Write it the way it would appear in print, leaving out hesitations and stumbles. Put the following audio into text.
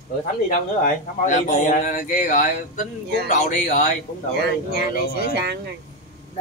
Rồi Thắm đi đâu nữa rồi? Thắm bỏ đi buồn này kia rồi, tính cuốn đồ đi rồi. Cuốn đồ đi. Nhà này sửa sang rồi.